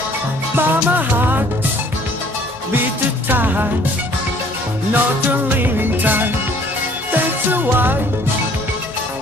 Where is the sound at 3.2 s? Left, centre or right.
Right.